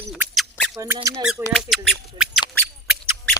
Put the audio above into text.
పనులన్నీ అయిపోయాక ఇటు తెచ్చుకోండి.